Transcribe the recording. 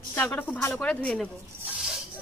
চাল কটা খুব ভালো করে ধুয়ে নেব।